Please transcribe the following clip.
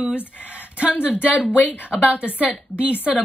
Tons of dead weight about to be set.